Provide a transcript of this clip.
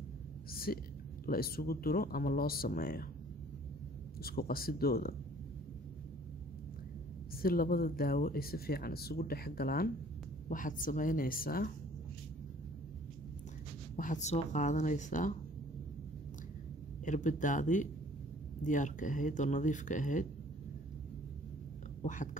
Si la isugu duro ama loo sameeyo isku qasidooda, si labada daawo ay si fiican isugu dhex galaan, waxaad sameyneysaa, waxaad soo qaadanaysaa cirbidaadii diyaarka ahayd oo nadiifka ahayd. Waxaad.